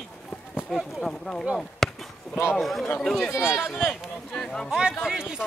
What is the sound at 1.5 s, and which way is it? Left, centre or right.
Chop, centre.